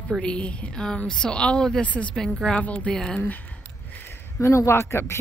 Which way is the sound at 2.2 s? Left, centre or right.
Centre.